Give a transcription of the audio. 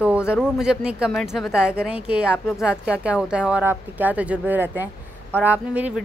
तो ज़रूर मुझे अपनी कमेंट्स में बताया करें कि आप लोग के साथ क्या क्या होता है और आपके क्या तजुर्बे रहते हैं। और आपने मेरी।